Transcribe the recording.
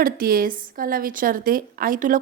रडतीयस? कला विचारते, आई तुला.